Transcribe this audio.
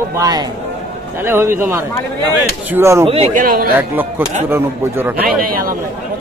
তাহলে হবি তোমার। 94, 1,94,000 জোড়াটা। নাই নাই, আলাম নাই।